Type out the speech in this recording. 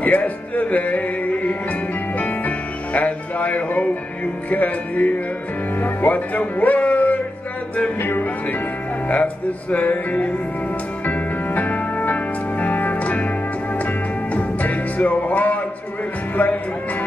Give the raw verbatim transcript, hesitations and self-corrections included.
Yesterday, and I hope you can hear what the words and the music have to say. It's so hard to explain.